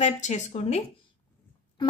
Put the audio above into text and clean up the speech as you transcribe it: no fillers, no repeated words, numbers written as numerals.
చేసుకోండి.